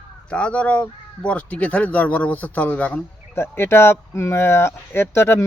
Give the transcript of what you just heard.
তা ধরো বড় টিকে তাহলে 10-12 বছর চলবে এখন। তা এটা এর তো একটা।